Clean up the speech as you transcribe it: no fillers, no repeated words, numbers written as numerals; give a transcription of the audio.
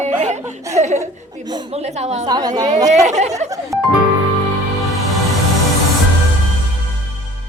ပြီးမုန့်လည်းစားပါ စားပါစားပါ။